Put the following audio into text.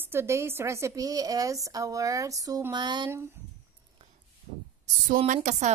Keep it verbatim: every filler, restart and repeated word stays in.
Today's recipe is our suman, suman cassava.